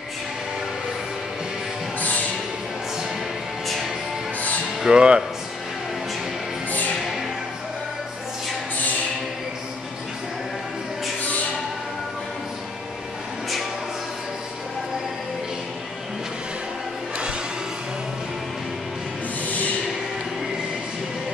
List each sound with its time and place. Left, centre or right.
2.0 s music: left
4.8 s speech: right
6.7 s music: left
19.4 s a sound: left